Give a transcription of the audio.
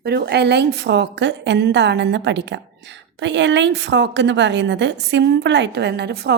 ഒരു A-line frock എന്താണെന്ന് പഠിക്കാം. അപ്പോൾ എലൈൻ ഫ്രോക്ക് എന്ന് പറയുന്നത് സിമ്പിളായിട്ട് വരുന്ന ഒരു.